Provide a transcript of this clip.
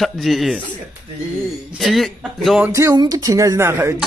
Ji e. Chi jong chi hung kithing a na kha.